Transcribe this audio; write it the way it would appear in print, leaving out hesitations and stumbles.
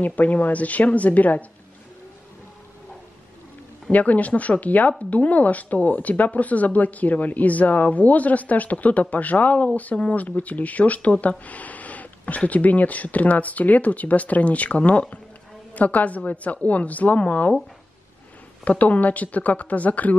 Не понимаю, зачем забирать. Я, конечно, в шоке. Я думала, что тебя просто заблокировали из-за возраста, что кто-то пожаловался, может быть, или еще что-то, что тебе нет еще 13 лет, и у тебя страничка. Но, оказывается, он взломал, потом, значит, как-то закрыл.